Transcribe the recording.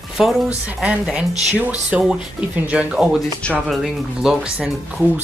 Photos and then chill. So if you're enjoying all these traveling vlogs and cool